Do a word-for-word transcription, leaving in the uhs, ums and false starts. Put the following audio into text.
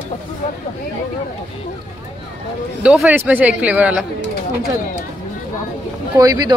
दो फिर इसमें से एक फ्लेवर वाला कोई भी दो।